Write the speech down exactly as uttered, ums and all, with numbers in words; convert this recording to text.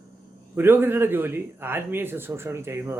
പുരോഹിതരുടെ ജോലി ആത്മീയ ശുശ്രൂഷകൾ ചെയ്യുന്നതാണ്.